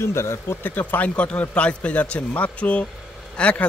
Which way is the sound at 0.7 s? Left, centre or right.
Left.